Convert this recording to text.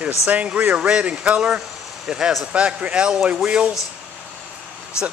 It is sangria red in color. It has the factory alloy wheels. Sit